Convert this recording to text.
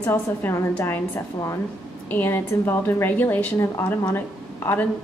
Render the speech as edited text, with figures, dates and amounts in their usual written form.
It's also found in the diencephalon, and it's involved in regulation of autonomic